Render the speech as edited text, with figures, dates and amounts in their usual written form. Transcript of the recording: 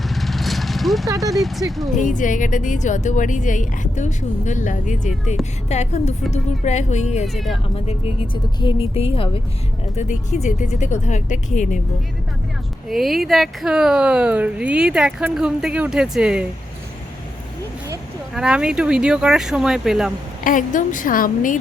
খুব টাটা দিচ্ছে খুব। এই জায়গাটা দিয়ে যতবারই যাই এত সুন্দর লাগে যেতে। তো এখন দুপুর দুপুর প্রায় হয়েই গেছে, তো আমাদেরকে কিছু তো খেয়ে নিতেই হবে। তো দেখি যেতে যেতে কোথাও একটা খেয়ে নেব। এই দেখো রিত এখন ঘুম থেকে উঠেছে, আর আমি একটু ভিডিও করার সময় পেলাম। একদম সামনেই।